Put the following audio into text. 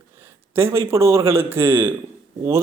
தேவைப்படுபவர்களுக்கு.